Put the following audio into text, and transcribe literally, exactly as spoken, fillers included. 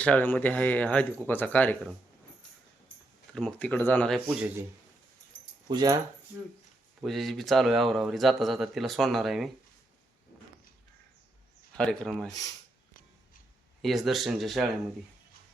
शाळेमध्ये आहे हळदी कुकाचा कार्यक्रम, तर मग तिकडं जाणार आहे पूजाजी. पूजा, पूजाची बी चालू आहे आवरावरी. जाता जाता तिला सोडणार आहे मी. कार्यक्रम आहे येस दर्शनच्या शाळेमध्ये.